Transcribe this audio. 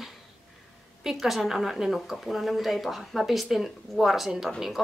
Pikkasen on nenukka punainen, mutta ei paha. Mä pistin vuorasin ton niinku.